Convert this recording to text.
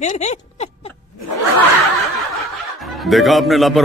देखा आपने लापरवाही।